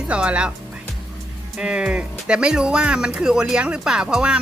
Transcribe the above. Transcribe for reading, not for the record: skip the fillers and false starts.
ซอแล้ว เออแต่ไม่รู้ว่ามันคือโอเลี้ยงหรือเปล่า เพราะว่า